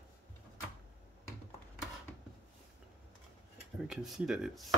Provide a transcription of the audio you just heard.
We can see that it's